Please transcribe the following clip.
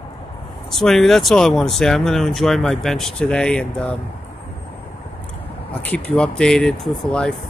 So anyway, that's all I want to say. I'm going to enjoy my bench today, and I'll keep you updated. Proof of Life.